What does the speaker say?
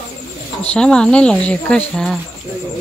Sao mà nên là gì cơ sao?